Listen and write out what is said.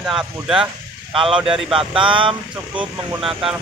Sangat mudah. Kalau dari Batam cukup menggunakan